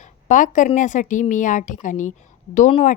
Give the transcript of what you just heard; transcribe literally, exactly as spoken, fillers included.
पाक करण्यासाठी मी या ठिकाणी दोन वाटी.